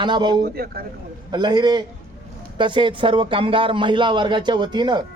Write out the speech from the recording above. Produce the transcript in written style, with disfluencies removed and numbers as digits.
नानाभाऊ लहिरे तसेच सर्व कामगार महिला वर्गाच्या वतीनं.